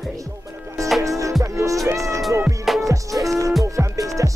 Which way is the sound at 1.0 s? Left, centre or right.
Right.